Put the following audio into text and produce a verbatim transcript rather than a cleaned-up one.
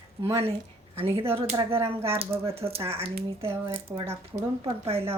मन आहे. आणि इथं रुद्रा गरम गार बघत होता आणि मी त्या एक वडा फोडून पण पाहिला.